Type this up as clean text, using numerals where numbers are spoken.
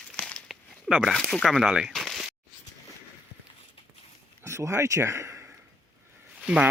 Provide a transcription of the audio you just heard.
Dobra, szukamy dalej. Słuchajcie. Mam.